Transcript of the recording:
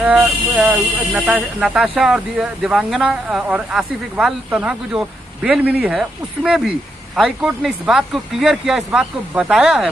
नताशा और देवांगना और आसिफ इकबाल तन्हा को जो बेल मिली है, उसमें भी हाईकोर्ट ने इस बात को क्लियर किया, इस बात को बताया है।